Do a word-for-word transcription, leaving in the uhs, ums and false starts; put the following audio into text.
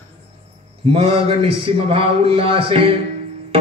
मग निस्सीम भाव उल्हासे.